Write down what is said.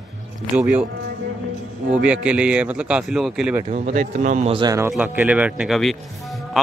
जो भी वो भी अकेले ही है, मतलब काफ़ी लोग अकेले बैठे हुए हैं। मतलब इतना मज़ा है ना, मतलब अकेले बैठने का भी।